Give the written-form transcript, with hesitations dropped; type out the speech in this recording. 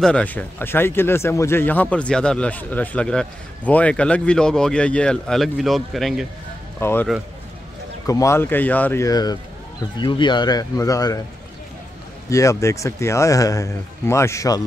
Rush है। शाही किले से मुझे यहाँ पर ज़्यादा रश लग रहा है। वो एक अलग व्लॉग हो गया, ये अलग व्लॉग करेंगे। और कमाल का यार ये व्यू भी आ रहा है, मज़ा आ रहा है। ये आप देख सकते हैं, आया है माशाअल्लाह।